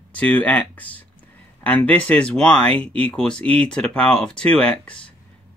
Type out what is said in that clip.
2x. And this is y equals e to the power of 2x.